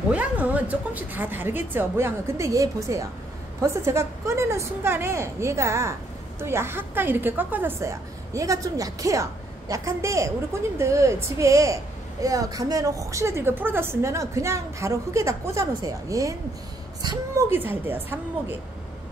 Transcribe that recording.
모양은 조금씩 다 다르겠죠. 모양은. 근데 얘 보세요. 벌써 제가 꺼내는 순간에 얘가 또 약간 이렇게 꺾어졌어요. 얘가 좀 약해요. 약한데 우리 꽃님들 집에 가면은 혹시라도 이렇게 부러졌으면은 그냥 바로 흙에다 꽂아 놓으세요. 얘는 삽목이 잘 돼요. 삽목이.